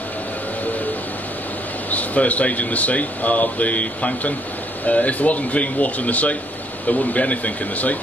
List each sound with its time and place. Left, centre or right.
1.9 s speech: left